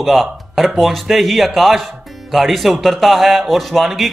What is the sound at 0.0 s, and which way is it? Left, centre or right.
A man's voice, centre.